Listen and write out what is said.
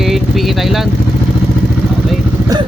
PE Thailand. Okay.